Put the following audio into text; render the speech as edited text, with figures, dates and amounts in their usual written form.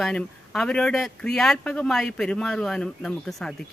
അവരോട് ക്രിയാത്മകമായി പെരുമാറുവാനും നമുക്ക് സാധിക്കും.